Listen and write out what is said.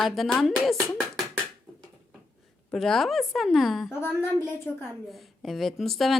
Anlıyorsun. Bravo sana. Babamdan bile çok anlıyorum. Evet Mustafa.